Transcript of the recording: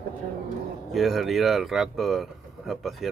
Quiere salir al rato a pasear.